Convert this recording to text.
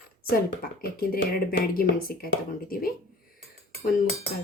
ಸ್ವಲ್ಪ, ಯಾಕೆಂದರೆ 2 ಬ್ಯಾಡಗಿ ಮೆಣಸಿನ್ಕಾಯಿ ತೊಗೊಂಡಿದ್ದೀವಿ. ಒಂದು ಮುಕ್ಕಾಲು.